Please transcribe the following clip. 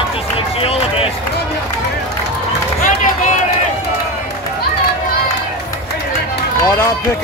Just Lexi, all the best. Well done, pick.